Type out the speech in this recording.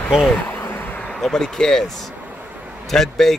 Boom. Nobody cares. Ted Baker.